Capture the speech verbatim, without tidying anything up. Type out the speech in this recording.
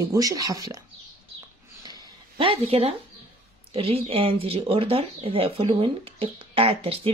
يجوش الحفلة. بعد كده read and reorder the following، أعد ترتيب.